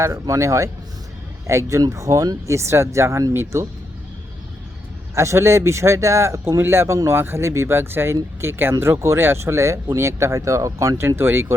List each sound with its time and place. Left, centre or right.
0.0 s speech: right
2.6 s speech: right
5.1 s speech: right